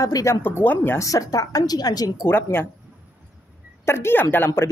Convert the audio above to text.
Sabri dan peguamnya serta anjing-anjing kurapnya terdiam dalam.